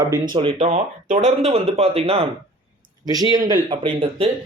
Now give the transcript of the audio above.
அப்படின்னு சொல்லிட்டோம். தொடர்ந்து வந்து பார்த்தீங்கன்னா விஷயங்கள் அப்படின்றது.